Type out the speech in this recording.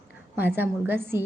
माझा मुलगा CA.